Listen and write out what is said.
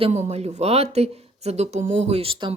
Будемо малювати за допомогою штампу.